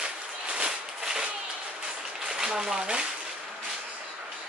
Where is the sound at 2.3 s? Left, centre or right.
Centre.